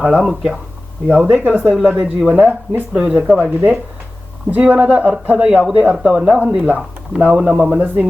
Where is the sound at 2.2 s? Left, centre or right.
Right.